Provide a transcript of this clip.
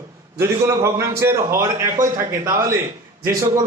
যদি কোনো ভগ্নাংশের হর একই থাকে তাহলে যে সকল